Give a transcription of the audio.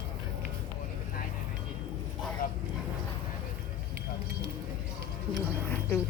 ดู